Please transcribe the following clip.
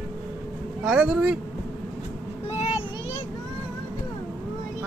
आजा ध्रुवी।